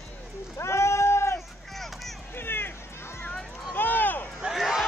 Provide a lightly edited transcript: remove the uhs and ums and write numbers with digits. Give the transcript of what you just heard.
5, 4.